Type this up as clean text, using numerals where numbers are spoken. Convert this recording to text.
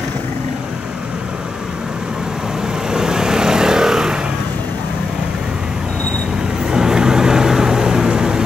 (no speech)